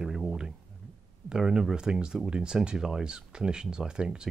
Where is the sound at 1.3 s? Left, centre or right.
Centre.